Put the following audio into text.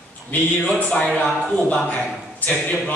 มีรถไฟรางคู่บางแห่งเสร็จเรียบร้อย